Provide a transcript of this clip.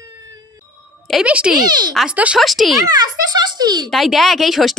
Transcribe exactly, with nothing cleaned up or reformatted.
এই মিষ্টি, আজ তো ষষ্ঠী। আজ তো ষষ্ঠী। তাই দেখ এই ষষ্ঠী।